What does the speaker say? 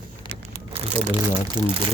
Ang pabalhin natin.